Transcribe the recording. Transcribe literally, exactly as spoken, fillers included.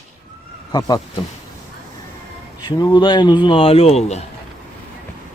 Kapattım. Şimdi bu da en uzun hali oldu.